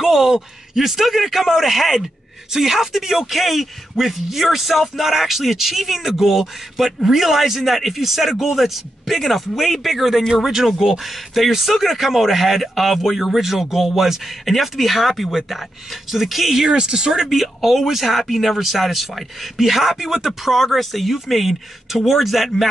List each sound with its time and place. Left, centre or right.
0.0 s a sound: centre
1.0 s speech: centre
16.6 s speech: right
17.4 s speech: centre
20.5 s speech: centre